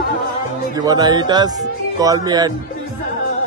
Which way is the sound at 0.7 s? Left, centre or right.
Centre.